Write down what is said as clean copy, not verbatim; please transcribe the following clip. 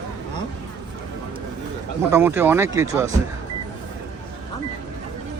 মোটামুটি অনেক লিচু আছে।